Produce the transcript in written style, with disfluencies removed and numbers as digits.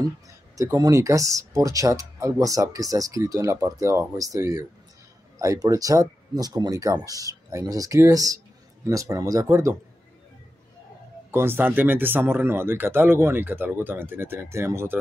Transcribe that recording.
Te comunicas por chat al WhatsApp que está escrito en la parte de abajo de este video. Ahí por el chat nos comunicamos, ahí nos escribes y nos ponemos de acuerdo. Constantemente estamos renovando el catálogo. En el catálogo también tenemos otras